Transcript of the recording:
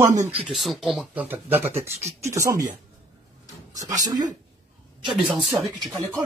Toi-même, tu te sens comment dans ta tête? Tu te sens bien? C'est pas sérieux. Tu as des anciens avec qui tu étais à l'école.